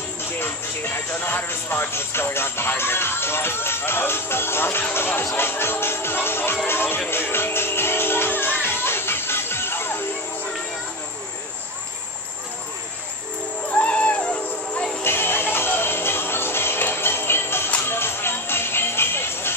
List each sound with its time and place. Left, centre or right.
0.2 s speech: left
4.9 s music: left
13.7 s music: left
15.0 s music: left